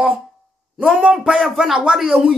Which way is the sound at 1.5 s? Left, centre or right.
Centre.